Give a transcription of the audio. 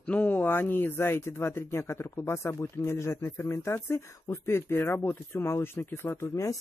Но они за эти 2-3 дня, которые колбаса будет у меня лежать на ферментации, успеют переработать всю молочную кислоту в мясе.